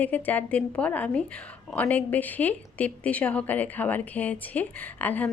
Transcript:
থেকে 4 দিন পর আমি অনেক বেশি তৃপ্তি সহকারে খাবার খেয়েছি।